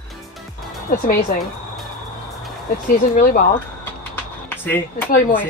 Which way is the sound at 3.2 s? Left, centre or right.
Left.